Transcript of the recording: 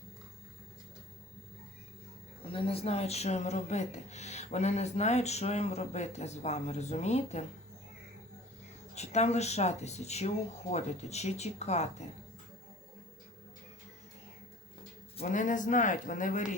Вони не знають, що їм робити. Вони не знають, що їм робити з вами, розумієте? Чи там лишатися, чи уходити, чи тікати. Вони не знають, вони вирішують.